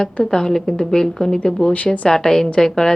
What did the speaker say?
থাকতো তাহলে কিন্তু বেলকনিতে বসে চাটা এনজয় করা।